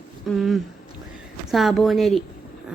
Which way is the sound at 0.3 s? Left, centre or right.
Centre.